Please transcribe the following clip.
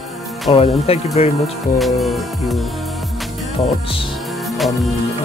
Alright, and thank you very much for your thoughts on